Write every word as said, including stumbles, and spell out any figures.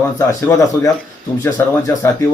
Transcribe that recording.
सर्वांचा आशीर्वाद असू द्या तुमच्या सर्वांच्या साथीवर.